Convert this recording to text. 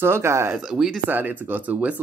So guys, we decided to go to Whistle